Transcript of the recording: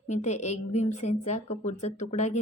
मी ते एक भीमसेनचा कपूरचा तुकडा घेतला.